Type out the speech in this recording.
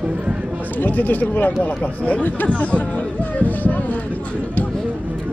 Nu te duci tu cu mâna goală acasă.